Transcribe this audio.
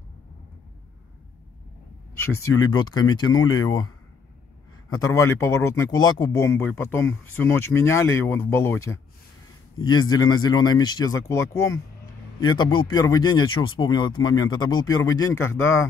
Шестью лебедками тянули его. Оторвали поворотный кулак у бомбы, и потом всю ночь меняли его в болоте. Ездили на зеленой мечте за кулаком. И это был первый день, я что вспомнил этот момент, это был первый день, когда